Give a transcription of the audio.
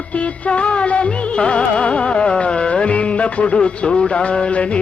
తీర్చాలని, నిన్నప్పుడు చూడాలని.